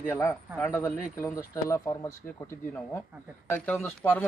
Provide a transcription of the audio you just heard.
ಇದೆಯಲ್ಲ, ಕಾಂಡದಲ್ಲಿ ಕೆಲವೊಂದಷ್ಟೆಲ್ಲ ಫಾರ್ಮರ್ಸ್ಗೆ ಕೊಟ್ಟಿದ್ದೀವಿ ನಾವು. ಕೆಲವೊಂದಷ್ಟು ಫಾರ್ಮರ್ಸ್.